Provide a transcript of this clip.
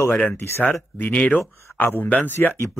Garantizar dinero, abundancia y